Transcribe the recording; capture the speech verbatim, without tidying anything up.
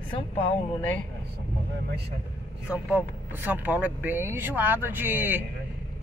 São Paulo, né? É, São Paulo é mais chato. São Paulo, São Paulo é bem enjoado de... É,